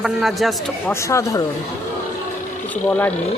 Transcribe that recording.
বান্না জাস্ট অসাধারণ, কিছু বলার নেই।